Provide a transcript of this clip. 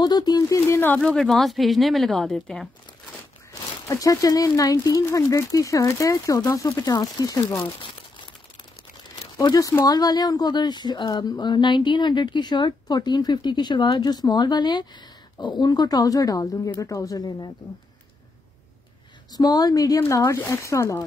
2-2 3-3 दिन आप लोग एडवांस भेजने में लगा देते हैं। अच्छा चलें, 1900 की शर्ट है, 1450 की शलवार। और जो स्मॉल वाले हैं उनको अगर 1900 की शर्ट, 1450 की शलवार, जो स्मॉल वाले हैं उनको ट्राउज़र डाल दूंगी अगर ट्राउज़र लेना है तो। Small, medium, large, extra large.